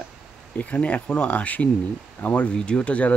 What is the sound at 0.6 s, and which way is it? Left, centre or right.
Speech, left.